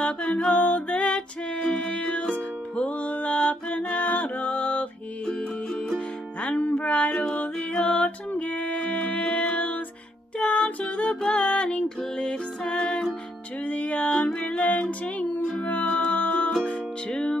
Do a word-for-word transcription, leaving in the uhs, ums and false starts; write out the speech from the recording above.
Up and hold their tails, pull up and out of here, and bridle the autumn gales, down to the burning cliffs and to the unrelenting roar, to